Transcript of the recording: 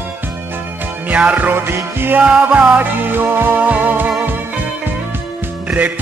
Me arrodillaba yo.